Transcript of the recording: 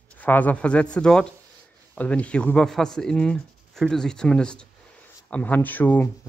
Faserversätze dort. Also wenn ich hier rüber fasse, innen fühlt es sich zumindest am Handschuh.